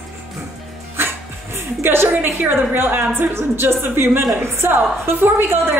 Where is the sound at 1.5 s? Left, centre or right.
Right.